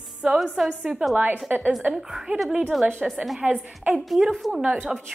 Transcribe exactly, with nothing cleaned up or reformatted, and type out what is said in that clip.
So, so super light. It is incredibly delicious and has a beautiful note of